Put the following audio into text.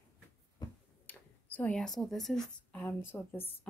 So yeah, so this is